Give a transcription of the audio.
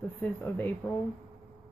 The 5th of April.